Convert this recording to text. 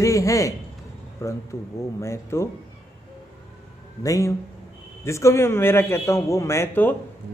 हैं, परंतु वो मैं तो नहीं हूं। जिसको भी मैं मेरा कहता हूं वो मैं तो।